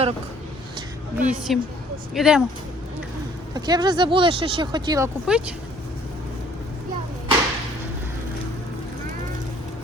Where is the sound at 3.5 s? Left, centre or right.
Centre.